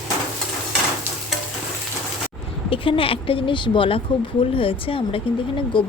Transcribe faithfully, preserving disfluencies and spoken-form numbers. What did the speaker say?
এখানে একটা জিনিস বলা খুব ভুল হয়েছে, আমরা কিন্তু এখানে।